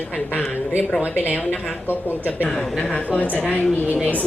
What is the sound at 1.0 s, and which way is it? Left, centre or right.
Speech, right.